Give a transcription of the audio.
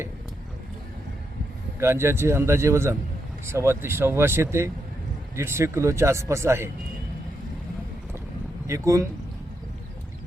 गांजाचे अंदाजे वजन 125 ते 150 किलोच्या आसपास आहे. एकूण.